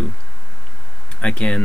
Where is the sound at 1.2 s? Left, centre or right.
Centre.